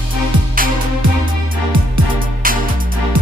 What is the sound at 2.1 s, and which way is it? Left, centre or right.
Music, centre.